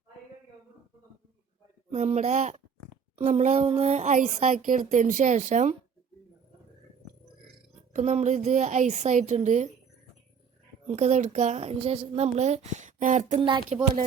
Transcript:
നമ്മളൊന്ന് ഐസാക്കി എടുത്തതിന് ശേഷം ഇപ്പം നമ്മളിത് ഐസായിട്ടുണ്ട്. നമുക്കത് എടുക്കാം. അതിന് ശേഷം നമ്മൾ നേരത്തെ ഉണ്ടാക്കിയ പോലെ.